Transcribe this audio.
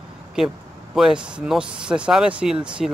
Que pues no se sabe si